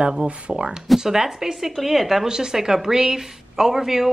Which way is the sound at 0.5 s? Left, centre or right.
Centre.